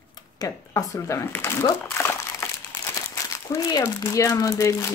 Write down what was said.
che assolutamente tengo. Qui abbiamo degli